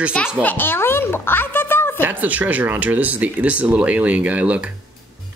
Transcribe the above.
That's small. The alien? I thought that was That's the treasure hunter. This is a little alien guy. Look.